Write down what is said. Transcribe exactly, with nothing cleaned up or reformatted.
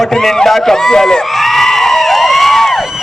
నోటి నిండా కబ్జాలే.